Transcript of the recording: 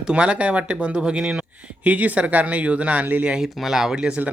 तुम्हाला काय वाटते बंधू भगिनी, ही जी सरकारने योजना आणलेली आहे तुम्हाला आवडली असेल तर?